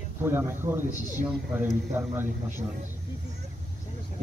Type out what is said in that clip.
Fue la mejor decisión para evitar males mayores.